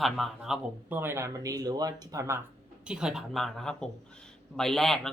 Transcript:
ผ่านมานะครับผมเมื่อไม่นานมานี้หรือว่าที่ผ่านมาที่เคยผ่านมานะครับผม ใบแรกนะ